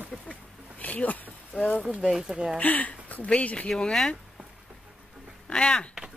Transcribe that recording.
Giel. Wel goed bezig, ja. Goed bezig, jongen. Nou ja.